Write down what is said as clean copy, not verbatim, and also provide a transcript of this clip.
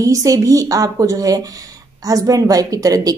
से भी आपको जो है हस्बैंड वाइफ की तरह।